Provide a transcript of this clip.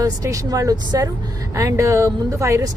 Station వాళ్ళు వచ్చేసారు. And ముందు ఫైర్